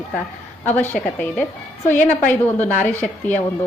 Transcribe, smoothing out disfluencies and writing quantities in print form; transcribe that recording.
ಅವಶ್ಯಕತೆ ಇದೆ. ಸೊ ಏನಪ್ಪ ಇದು ಒಂದು ನಾರಿ ಶಕ್ತಿಯ ಒಂದು.